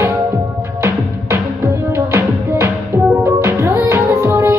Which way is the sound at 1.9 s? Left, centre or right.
Right.